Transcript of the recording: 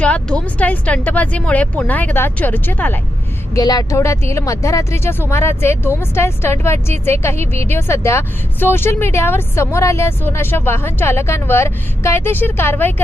धूम स्टाईल स्टंटबाजीमुळे पुन्हा एकदा चर्चेत आलाय. गेल्या आठवड्यातील मध्यरात्रीच्या सुमाराचे धूम स्टाईल स्टंटबाजीचे काही व्हिडिओ सध्या सोशल मीडियावर समोर आले असून अशा वाहन चालकांवर कायदेशीर कारवाई.